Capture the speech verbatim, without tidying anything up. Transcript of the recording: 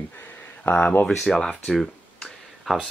Um, obviously I'll have to have some